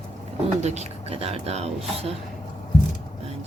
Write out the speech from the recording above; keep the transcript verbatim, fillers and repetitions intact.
on dakika kadar daha olsa bence.